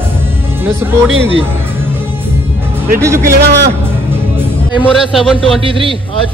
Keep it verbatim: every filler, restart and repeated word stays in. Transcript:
ने सपोर्ट ही नहीं दी। रेडी चुकी लेना हाँ। टाइम हो रहा है seven twenty three. आज।